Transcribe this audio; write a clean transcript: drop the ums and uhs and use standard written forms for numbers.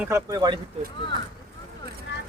খারাপ করে বাড়ি ফিরতে হচ্ছে।